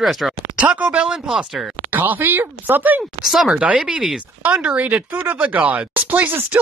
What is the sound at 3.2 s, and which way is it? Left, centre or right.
Speech, centre.